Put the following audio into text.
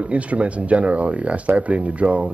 Instruments in general. I started playing the drums.